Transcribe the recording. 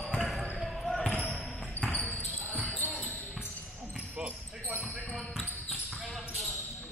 Fuck. Pick one, pick one.